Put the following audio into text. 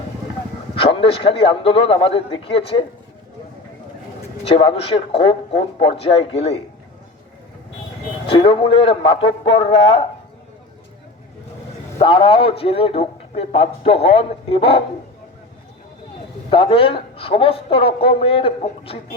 সন্দেশখালী আন্দোলন আমাদের দেখিয়েছে যে মানুষের ক্ষোভ কোন পর্যায়ে গেলে তৃণমূলের মাতব্বররা তারাও জেলে ঢুকতে বাধ্য হন এবং তাদের সমস্ত রকমের বুক।